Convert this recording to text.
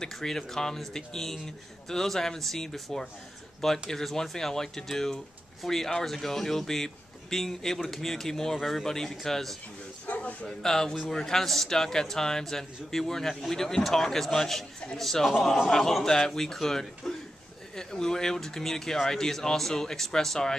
The Creative Commons, the ING, those I haven't seen before. But if there's one thing I like to do 48 hours ago, it will be being able to communicate more with everybody, because we were kind of stuck at times and we didn't talk as much. So I hope that we were able to communicate our ideas and also express our